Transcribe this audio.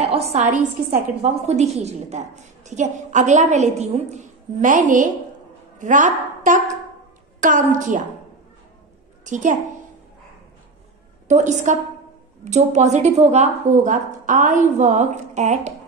और सारी इसकी सेकंड फॉर्म खुद ही खींच लेता है। ठीक है, अगला मैं लेती हूँ, मैंने रात तक काम किया। ठीक है, तो इसका जो पॉजिटिव होगा वो होगा I worked at.